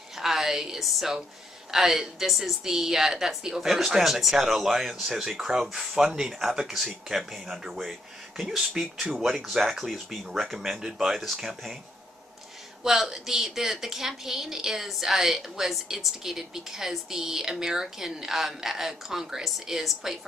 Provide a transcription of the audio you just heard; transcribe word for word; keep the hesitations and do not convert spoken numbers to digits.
Uh, so uh, this is the, uh, that's the overarching. I understand that CATA Alliance has a crowdfunding advocacy campaign underway. Can you speak to what exactly is being recommended by this campaign? Well, the, the, the campaign is uh, was instigated because the American um, uh, Congress is quite